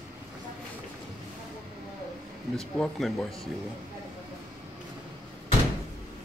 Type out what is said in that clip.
Бесплатные бахилы.